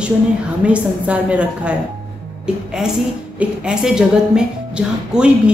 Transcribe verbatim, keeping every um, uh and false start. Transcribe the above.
ने हमें संसार में रखा है, एक ऐसी एक ऐसे जगत में जहाँ कोई भी।